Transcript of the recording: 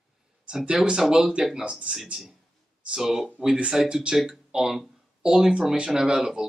Santiago is a well-diagnosed city, so we decided to check on all information available.